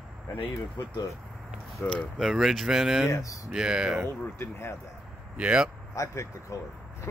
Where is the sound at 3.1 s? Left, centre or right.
Left.